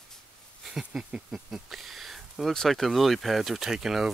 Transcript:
It looks like the lily pads are taking over.